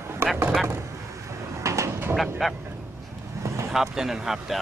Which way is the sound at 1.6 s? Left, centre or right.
Right.